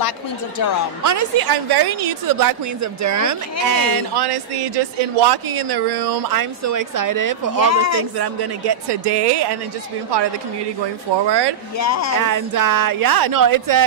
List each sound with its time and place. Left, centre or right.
1.0 s a woman's voice: right
7.6 s speech: left
8.0 s speech: right
11.8 s speech: left
12.2 s a woman's voice: right